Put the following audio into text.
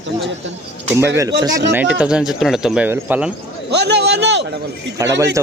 90,000 friends, 90,000 చెప్తున్నాడు. 90,000. పళ్ళను కడబలితో.